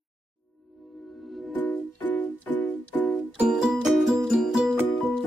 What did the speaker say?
(no speech)